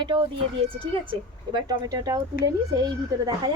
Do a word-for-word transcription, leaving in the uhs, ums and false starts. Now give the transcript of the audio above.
টমেটোও দিয়ে দিয়েছি, ঠিক আছে। এবার টমেটোটাও তুলে নিই, সেই ভিতরে দেখা যাচ্ছে।